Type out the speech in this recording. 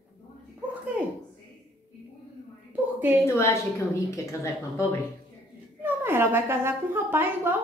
Por quê? Por quê? Tu acha que um rico quer casar com uma pobre? Não, mas ela vai casar com um rapaz igual.